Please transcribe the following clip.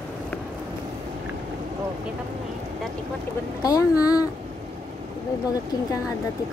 Oh, kita mo eh. Dati ko, tiban na. Kaya nga, ibagaking ka nga dati.